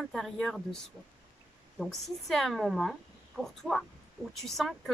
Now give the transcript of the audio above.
L'intérieur de soi. Donc si c'est un moment pour toi où tu sens que